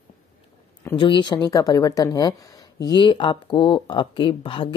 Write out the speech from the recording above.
जो ये शनि का परिवर्तन है ये आपको आपके भाग्य